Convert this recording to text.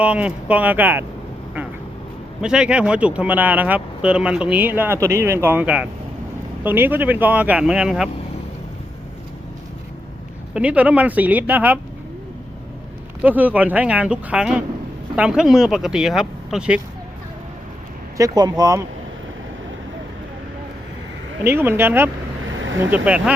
กรองอากาศ ไม่ใช่แค่หัวจุกธรรมดานะครับ เติมน้ำมันตรงนี้แล้วตัวนี้จะเป็นกรองอากาศ ตรงนี้ก็จะเป็นกรองอากาศเหมือนกันครับ ตัวนี้เติมน้ำมัน4 ลิตรนะครับ ก็คือก่อนใช้งานทุกครั้งตามเครื่องมือปกติครับ ต้องเช็คความพร้อม อันนี้ก็เหมือนกันครับ 1.85